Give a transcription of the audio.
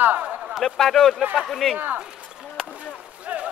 Lepas terus, lepas kuning.